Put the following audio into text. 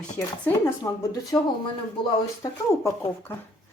Як цей на смак, бо до цього у мене була ось така упаковка.